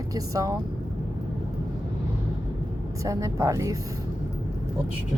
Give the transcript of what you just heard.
Jakie są ceny paliw? Od